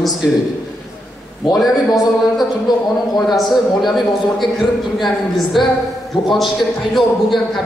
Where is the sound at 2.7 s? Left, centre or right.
Left.